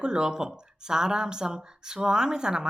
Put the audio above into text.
లోపం. సారాంశం: స్వామి తన.